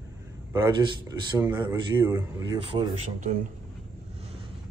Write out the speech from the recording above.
But I just assumed that was you, with your foot or something.